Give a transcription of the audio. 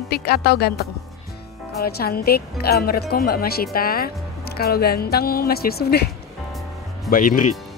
Cantik atau ganteng? Kalau cantik menurutku Mbak Masyita, kalau ganteng Mas Yusuf deh. Mbak Indri.